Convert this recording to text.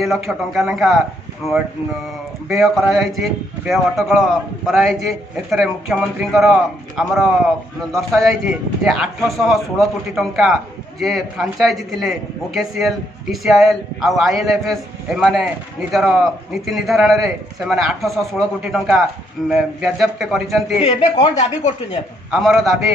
ଲକ୍ଷ ଟଙ୍କା ଲେଖା ବ୍ୟୟ କରାଯାଇଛି, ବ୍ୟୟ ଅଟକଳ କରାଯାଇଛି। ଏଥିରେ ମୁଖ୍ୟମନ୍ତ୍ରୀଙ୍କର ଆମର ଦର୍ଶାଯାଇଛି ଯେ 816 କୋଟି ଟଙ୍କା ଯିଏ ଫ୍ରାଞ୍ଚାଇଜି ଥିଲେ OKCL, TCIL ଆଉ ILFS, ଏମାନେ ନିଜର ନୀତି ନିର୍ଦ୍ଧାରଣରେ ସେମାନେ 816 କୋଟି ଟଙ୍କା ବାଜ୍ୟାପ୍ତ କରିଛନ୍ତି। ଏବେ କ'ଣ ଦାବି କରୁଛନ୍ତି ଆପଣ? ଆମର ଦାବି।